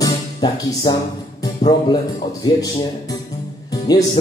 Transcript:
Taki sam problem odwiecznie. Nie.